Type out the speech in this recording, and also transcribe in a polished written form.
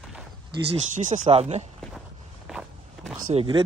Desistir, você sabe, né? O segredo.